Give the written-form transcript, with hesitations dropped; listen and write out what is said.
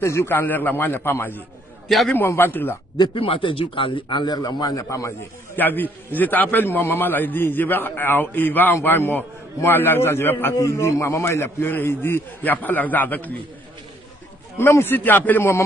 Jusqu'en l'air là, moi, n'est pas mangé. Tu as vu mon ventre là? Depuis matin jusqu'en l'air là, moi, n'est pas mangé. Tu as vu? Je t'appelle ma maman là, il dit, il va envoyer moi l'argent, je vais partir. Il dit, ma maman, il a pleuré, il dit, il n'y a pas l'argent avec lui. Même si tu appelles mon maman,